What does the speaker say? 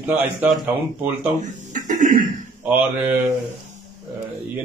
इतना आहिस्ता डाउन बोलता हूँ और ये।